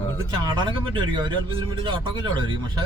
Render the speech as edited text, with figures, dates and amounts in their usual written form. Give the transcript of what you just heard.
അവർക്ക് ചാടാനൊക്കെ പറ്റുമായിരിക്കും. അവർ ചിലപ്പോൾ ഇതിനും വലിയ ചാട്ടമൊക്കെ ചാടുമായിരിക്കും. പക്ഷെ.